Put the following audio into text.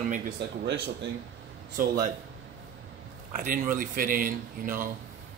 Make this like a racial thing. So like, I didn't really fit in, you know.